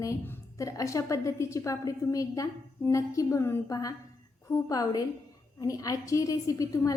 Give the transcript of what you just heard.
नाही. तर अशा पद्धतीची पापडी तुम्ही एकदा नक्की बनवून पहा, खूप आवडेल. आणि आजची रेसिपी तुम्हाला.